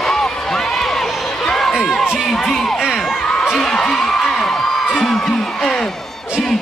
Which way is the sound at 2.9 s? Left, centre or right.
Centre.